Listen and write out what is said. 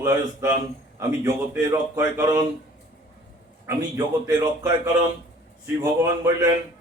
স্থান, আমি জগতের রক্ষায় কারণ, আমি জগতের রক্ষায় কারণ। শ্রী ভগবান বললেন,